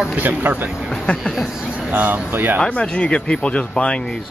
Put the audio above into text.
Pick up carpet. But yeah. I imagine you get people just buying these.